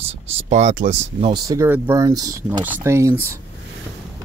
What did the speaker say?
Spotless, no cigarette burns, no stains.